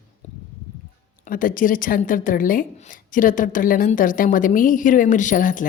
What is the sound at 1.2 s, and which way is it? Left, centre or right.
Speech, left.